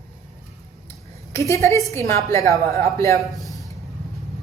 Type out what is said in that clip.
कितीतरी स्कीमा आपल्या.